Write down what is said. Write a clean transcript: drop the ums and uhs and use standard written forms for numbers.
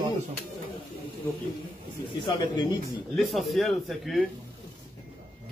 Ok. Se sa Mèt Remy di. Lesansyèl, se ke.